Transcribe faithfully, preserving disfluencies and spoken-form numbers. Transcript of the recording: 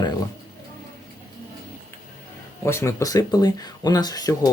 Ось ми посипали. У нас всього.